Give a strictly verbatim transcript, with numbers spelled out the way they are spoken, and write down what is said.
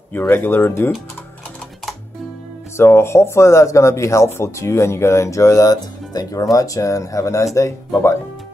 you regularly do. So hopefully that's gonna be helpful to you and you're gonna enjoy that. Thank you very much and have a nice day. Bye bye.